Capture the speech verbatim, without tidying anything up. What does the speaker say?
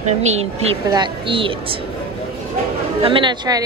I mean people that eat. I'm gonna try.